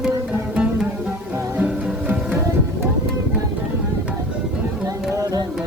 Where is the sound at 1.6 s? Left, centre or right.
Centre.